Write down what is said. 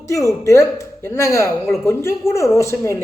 விட்டு, என்னங்க உங்களுக்கு கொஞ்சம் கூட ரோசமே இல்லை.